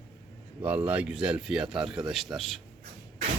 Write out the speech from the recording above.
Vallahi güzel fiyat arkadaşlar.